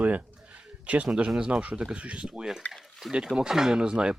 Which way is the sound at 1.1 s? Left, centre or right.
Centre.